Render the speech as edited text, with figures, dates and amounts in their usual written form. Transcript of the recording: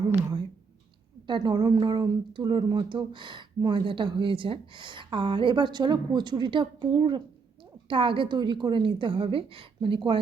হয়, এটা নরম নরম তুলোর মতো ময়দাটা হয়ে যায়। আর এবার চলো কচুরিটা পুরটা আগে তৈরি করে নিতে হবে, মানে কড়াই।